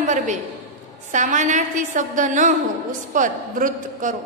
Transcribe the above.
Number 2, समानार्थी शब्द न हो उस पर वृत्त करो।